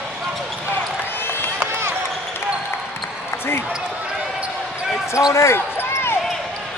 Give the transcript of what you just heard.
T. Hey, Tony.